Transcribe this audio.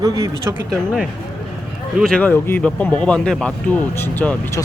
가격이 미쳤기 때문에, 그리고 제가 여기 몇 번 먹어봤는데 맛도 진짜 미쳤.